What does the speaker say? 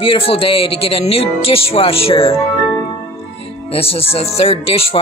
Beautiful day to get a new dishwasher. This is the third dishwasher.